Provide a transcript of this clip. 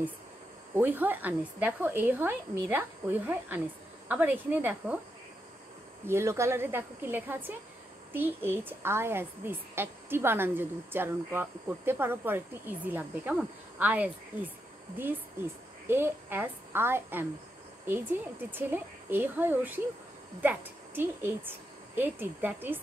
ওই হয় আনিস। দেখো, এই হয় মীরা, ওই হয় আনিস। আবার এখানে দেখো, ইয়েলো কালারে দেখো কি লেখা আছে, THIS, this. একটি বানান যদি উচ্চারণ করতে পারো, পরেরটি ইজি লাগবে, কেমন? IS, is, this is, ASIM, এই যে একটি ছেলে, এ হয় অসীম, that, THAT, that is.